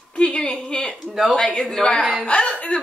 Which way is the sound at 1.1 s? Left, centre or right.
Centre.